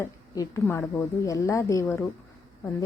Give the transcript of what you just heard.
ಇಟ್ಟು ಮಾಡ್ಬೋದು. ಎಲ್ಲ ದೇವರು ಒಂದೇ.